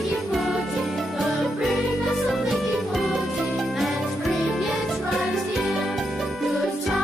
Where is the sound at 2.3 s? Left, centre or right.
Centre.